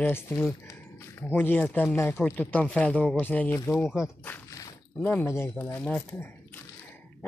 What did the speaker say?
Keresztül, hogy éltem meg, hogy tudtam feldolgozni egyéb dolgokat. Nem megyek bele, mert